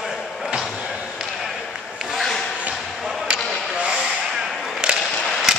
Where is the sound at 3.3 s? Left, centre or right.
Right.